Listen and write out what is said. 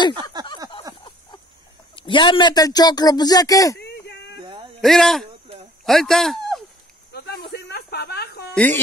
Ya mete el choclo, pues ya qué. Mira, ahí está. Nos vamos a ir más para abajo.